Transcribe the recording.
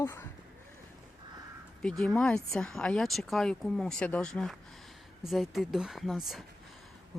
Підіймається, а я чекаю, кумуся должна зайти до нас.